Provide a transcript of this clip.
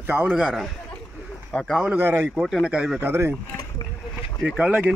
ಕಾವಲುಗಾರ, ಆ ಕಾವಲುಗಾರ ಈ ಕೋಟೆಯನ್ನು ಕಾಯಬೇಕಾದ್ರೆ ಈ ಕಳ್ಳ.